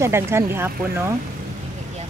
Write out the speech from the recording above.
Daghan gihapon, no?